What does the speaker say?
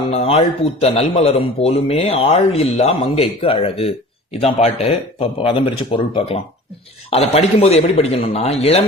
நாள் பூத்த நல்மலரும் போலுமே ஆள் இல்லா மங்கைக்கு அழகு. இதுதான் பாட்டு. இப்ப பதம் பிரிச்சு பொருள் பார்க்கலாம். அதை படிக்கும்போது எப்படி படிக்கணும்னா, இளம்